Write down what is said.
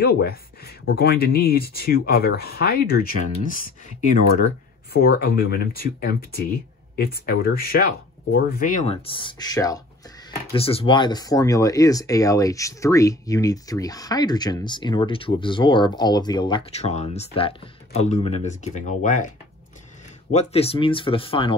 With, we're going to need two other hydrogens in order for aluminum to empty its outer shell or valence shell. This is why the formula is AlH3. You need three hydrogens in order to absorb all of the electrons that aluminum is giving away. What this means for the final